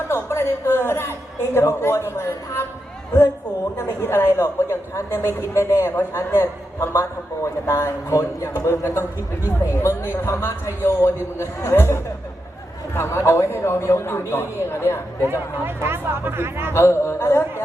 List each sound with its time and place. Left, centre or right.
0.1 s a woman's voice: left
3.8 s a woman's voice: left
15.2 s speech: right
16.7 s a woman's voice: left